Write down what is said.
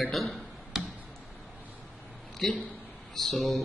Better. Okay, so.